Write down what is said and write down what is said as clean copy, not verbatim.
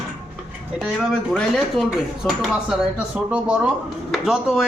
এটা এইভাবে ঘুরাইলে চলবে। ছোট বাচ্চারা, এটা ছোট বড় যত।